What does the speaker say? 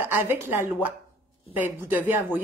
Avec la loi, ben, vous devez envoyer.